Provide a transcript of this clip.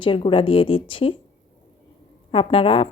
গুঁড়া দিয়ে দিচ্ছি। আপনারা।